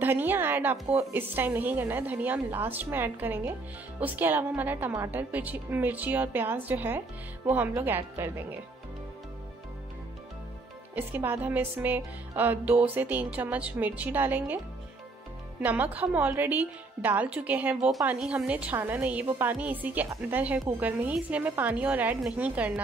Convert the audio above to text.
धनिया ऐड आपको इस टाइम नहीं करना है, धनिया हम लास्ट में ऐड करेंगे। उसके अलावा हमारा टमाटर, मिर्ची और प्याज जो है वो हम लोग ऐड कर देंगे। इसके बाद हम इसमें 2 से 3 चम्मच मिर्ची डालेंगे। नमक हम ऑलरेडी डाल चुके हैं, वो पानी हमने छाना नहीं है, वो पानी इसी के अंदर है कुकर में ही, इसलिए हमें पानी और ऐड नहीं करना।